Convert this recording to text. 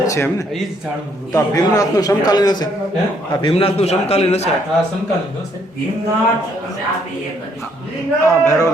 છે એમ ને? એ જ ઝાડનું. તો આ ભીમનાથનું સમકાલીન હશે? હે? આ ભીમનાથનું સમકાલીન હશે? હા, સમકાલીન હશે. ભીમનાથ અને આ બે એક જ. આ ભૈરવ.